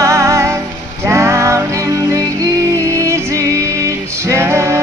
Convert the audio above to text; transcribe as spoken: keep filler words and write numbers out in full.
Down in the easy chair.